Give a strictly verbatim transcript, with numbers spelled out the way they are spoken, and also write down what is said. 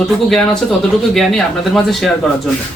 যতটুকু জ্ঞান আছে ততটুকু জ্ঞানই আপনাদের মাঝে শেয়ার করার জন্য।